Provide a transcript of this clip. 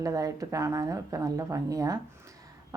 നല്ലതായിട്ട് കാണാനും ഒക്കെ നല്ല ഭംഗിയാണ്.